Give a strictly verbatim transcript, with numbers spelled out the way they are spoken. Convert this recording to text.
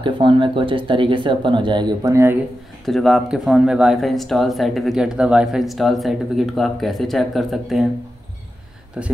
आपके फ़ोन में कुछ इस तरीके से ओपन हो जाएगी ओपन हो जाएगी। तो जब आपके फ़ोन में wifi install certificate था, wifi install certificate को आप कैसे चेक कर सकते हैं, तो।